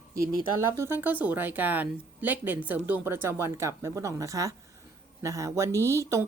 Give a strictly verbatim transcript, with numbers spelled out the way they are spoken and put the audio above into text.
ยินดีต้อนรับทุกท่านเข้าสู่รายการเลขเด่นเสริมดวงประจำวันกับแม่มดหน่องนะคะ นะคะ วันนี้ตรง